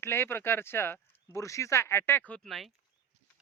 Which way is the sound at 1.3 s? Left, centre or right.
Left.